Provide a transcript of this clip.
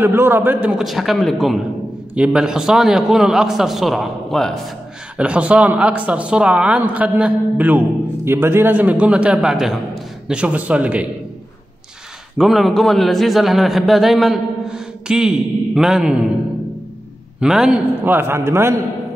Blue rapide ما كنتش هكمل الجملة. يبقى الحصان يكون الأكثر سرعة، واقف. الحصان أكثر سرعة عن، خدنا blue، يبقى دي لازم الجملة تقف بعدها. نشوف السؤال اللي جاي. جملة من الجمل اللذيذة اللي إحنا بنحبها دايما، qui من، من واقف عند من.